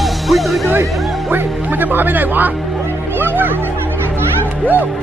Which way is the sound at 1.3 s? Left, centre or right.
Right.